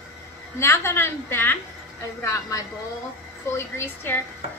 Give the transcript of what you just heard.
Now that I'm back, I've got my bowl fully greased here.